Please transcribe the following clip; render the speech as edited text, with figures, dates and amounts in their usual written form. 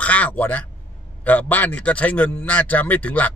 ค่ากว่านะ บ้านนี่ก็ใช้เงินน่าจะไม่ถึงหลัก